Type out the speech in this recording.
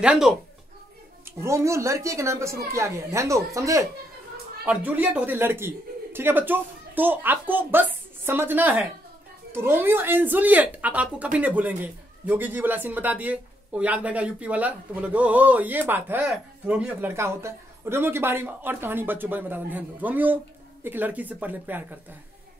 ध्यान दो, रोमियो लड़के के नाम पे शुरू किया गया, ध्यान दो, समझे। और जूलियट होती लड़की, ठीक है बच्चों। तो आपको बस समझना है। तो रोमियो एंड जूलियट आप आपको कभी नहीं भूलेंगे। योगी जी वाला सीन बता दिए, वो याद रहेगा यूपी वाला, तो बोलोगे ओहो ये बात है। तो रोमियो एक लड़का होता है, और रोमियो के बारे में और कहानी बच्चों बारे में बता दूं, ध्यान दो। रोमियो एक लड़की से पहले प्यार करता है।